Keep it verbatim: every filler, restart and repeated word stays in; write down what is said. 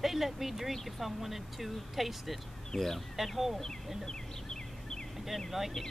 They let me drink if I wanted to taste it Yeah. at home, and I didn't like it.